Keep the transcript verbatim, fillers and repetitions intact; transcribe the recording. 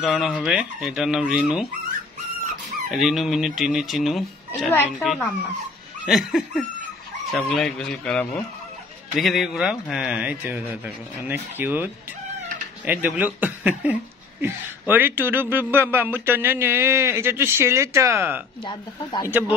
করানো হবে। এটার নাম রিনু, রিনু, মিনু, টিনু, চিনু, চারজনকে নাম না। সবগুলাই গোসল করাবো। দেখে দেখে ঘুরাও। হ্যাঁ, এই তো দেখো, অনেক কিউট। এই ডব্লু, ওরে টুরু বাবা, নে, এটা তো ছেলেটা, এটা।